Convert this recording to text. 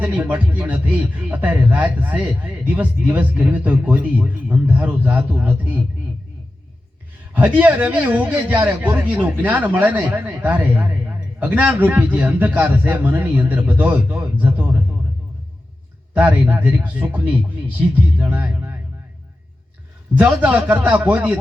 મટતી નથી. અત્યારે રાત છે, દિવસ દિવસ કરવી તો કોઈ દી અંધારું જાતું નથી. હદિયે રવિ ઉગે જ્યારે ગુરુજીનું જ્ઞાન મળે ને ત્યારે અજ્ઞાન રૂપી જે અંધકાર છે મનની અંદર બધો જતો રહે. તારે એને જરીક સુખની સીધી જણાય. જળ જળ કરતા કોઈ દી.